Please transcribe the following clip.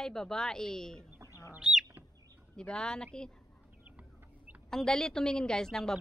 Ay, babae. Oh. Di ba? Ang dali tumingin guys ng babae.